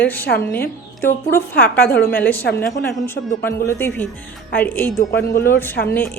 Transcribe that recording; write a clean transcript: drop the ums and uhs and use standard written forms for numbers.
সামনে তো পুরো ফাঁকা, ধরো ম্যালের সামনে এখন এখন সব দোকানগুলোতেই ভিড়। আর এই দোকানগুলোর সামনে।